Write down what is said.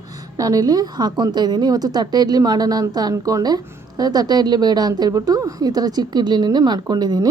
ನಾನಿಲ್ಲಿ ಹಾಕ್ಕೊತಾ ಇದ್ದೀನಿ. ಇವತ್ತು ತಟ್ಟೆ ಇಡ್ಲಿ ಮಾಡೋಣ ಅಂತ ಅಂದ್ಕೊಂಡೆ, ಅದೇ ತಟ್ಟೆ ಇಡ್ಲಿ ಬೇಡ ಅಂತ ಹೇಳ್ಬಿಟ್ಟು ಈ ಥರ ಚಿಕ್ಕ ಇಡ್ಲಿನೇ ಮಾಡ್ಕೊಂಡಿದ್ದೀನಿ.